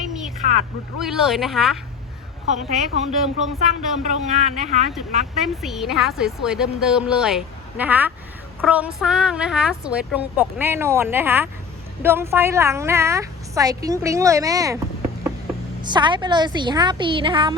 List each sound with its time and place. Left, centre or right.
0.9 s a woman's voice: centre
2.6 s speech: right
5.6 s a woman's voice: centre
15.8 s a woman's voice: centre